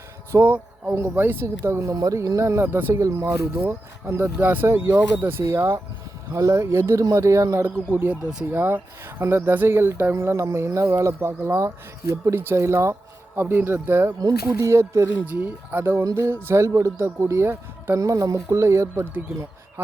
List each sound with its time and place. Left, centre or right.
0.3 s speech: right
4.1 s speech: right
5.4 s speech: right
7.6 s speech: right
8.1 s speech: centre
8.4 s speech: right
14.2 s speech: right
15.1 s speech: right
18.0 s speech: right